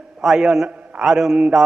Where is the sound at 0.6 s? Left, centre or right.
Right.